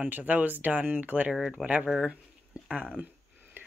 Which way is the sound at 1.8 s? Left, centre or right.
Centre.